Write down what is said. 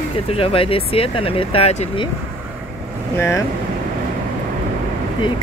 Porque tu já vai descer, tá na metade ali, né? Fica.